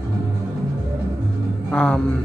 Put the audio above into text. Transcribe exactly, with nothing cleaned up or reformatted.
Um.